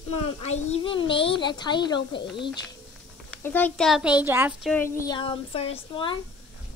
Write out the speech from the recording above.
Mom, I even made a title page. It's like the page after the first one.